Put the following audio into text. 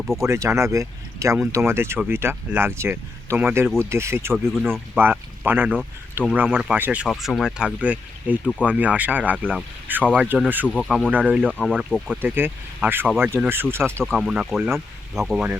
করে জানাবে কেমন তোমাদের ছবিটা লাগছে। তোমাদের উদ্দেশ্যে ছবিগুলো বানানো, তোমরা আমার পাশে সব সময় থাকবে এইটুকু আমি আশা রাখলাম। সবার জন্য শুভকামনা রইল আমার পক্ষ থেকে, আর সবার জন্য সুস্বাস্থ্য কামনা করলাম ভগবানের।